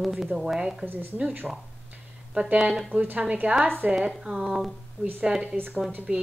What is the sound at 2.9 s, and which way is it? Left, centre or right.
A woman's voice, right.